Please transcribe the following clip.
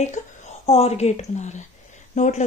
एक और गेट बना रहा है। नोट।